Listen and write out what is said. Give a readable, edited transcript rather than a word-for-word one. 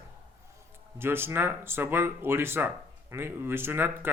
ज्योत्स्ना सबल ओडिसा आणि विश्वनाथ.